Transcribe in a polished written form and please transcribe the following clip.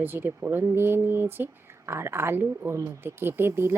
জিরে ফোড়ন দিয়ে নিয়েছি আর আলু ওর মধ্যে কেটে দিলাম।